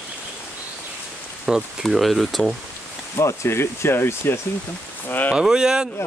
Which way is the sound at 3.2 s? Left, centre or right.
Left.